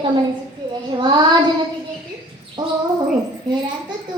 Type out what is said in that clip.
મને સુખી રહેવા જ નથી દેતી. ઓહો, હેરાન તો તું.